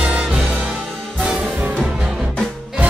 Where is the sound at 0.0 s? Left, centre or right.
Right.